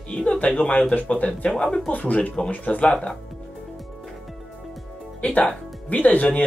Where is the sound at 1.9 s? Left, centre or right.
Left.